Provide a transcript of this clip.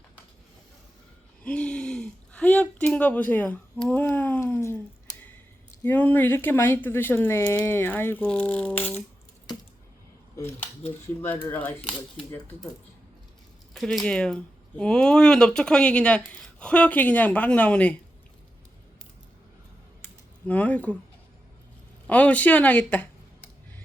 하엽 뛴 거 보세요. 우와. 얘 오늘 이렇게 많이 뜯으셨네. 아이고. 응, 너 신발을 아가씨가 진짜 뜯었지. 그러게요. 오유, 넓적하게 그냥 허옇게 그냥 막 나오네. 아이고. 어우, 시원하겠다.